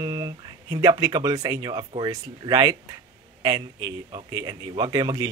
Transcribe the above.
Hindi applicable sa inyo, of course, write NA. Okay, NA. Huwag kayo.